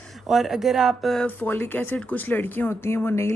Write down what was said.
और अगर आप फॉलिक एसिड, कुछ लड़कियां होती हैं वो नहीं।